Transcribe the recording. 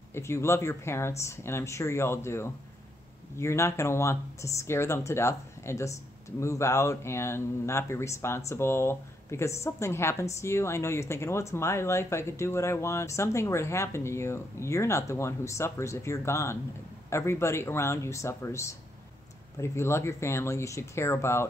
If you love your parents, and I'm sure you all do, you're not going to want to scare them to death and just move out and not be responsible because something happens to you. I know you're thinking, well, it's my life, I could do what I want. If something were to happen to you, you're not the one who suffers if you're gone. Everybody around you suffers. But if you love your family, you should care about